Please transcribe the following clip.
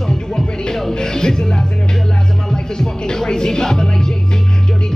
You already know. Visualizing and realizing my life is fucking crazy. Popping like Jay-Z, dirty.